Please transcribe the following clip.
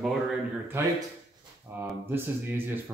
Motor in here tight. This is the easiest for